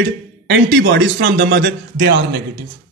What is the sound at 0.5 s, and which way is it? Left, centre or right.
A man's voice, right.